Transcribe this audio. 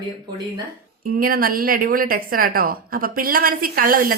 പൊടിയുന്ന ഇങ്ങനെ നല്ല അടിപൊളി ടെക്സ്ചർ ആട്ടോ. അപ്പൊ പിള്ള മനസ്സിൽ കള്ളമില്ല.